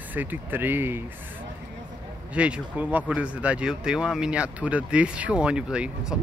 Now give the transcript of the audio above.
103. Gente, por uma curiosidade, eu tenho uma miniatura deste ônibus aí. Só não